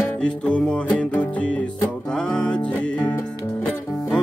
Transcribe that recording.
Estou morrendo de saudades.